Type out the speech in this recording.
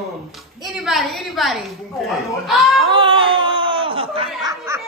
Anybody, anybody. Oh!